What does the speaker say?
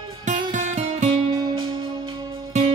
(no speech)